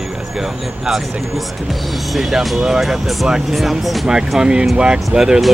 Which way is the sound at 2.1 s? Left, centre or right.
Centre.